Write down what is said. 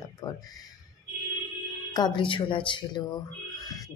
তারপর কাবলি ছোলা ছিল।